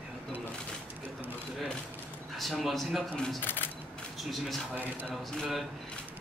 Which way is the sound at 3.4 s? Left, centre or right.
Left.